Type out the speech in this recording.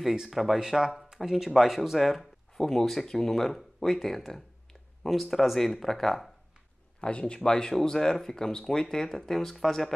Para baixar, a gente baixa o zero, formou-se aqui o número 80. Vamos trazer ele para cá. A gente baixou o zero, ficamos com 80, temos que fazer a